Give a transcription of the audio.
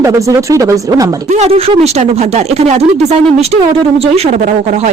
00300 নাম্বারে। আদর্শ মিষ্টান্ন ভান্ডার, এখানে আধুনিক ডিজাইনের মিষ্টির অর্ডার অনুযায়ী সরবরাহ করা হয়।